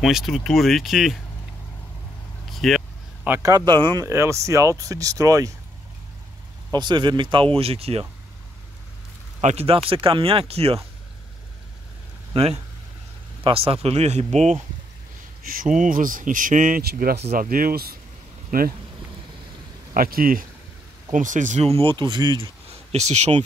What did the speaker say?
Uma estrutura aí que é, a cada ano ela se auto se destrói. Olha pra você ver como é que tá hoje aqui, ó. Aqui dá pra você caminhar aqui, ó. Né? Passar por ali, ribô, chuvas, enchente, graças a Deus, né? Aqui, como vocês viram no outro vídeo, esse chão.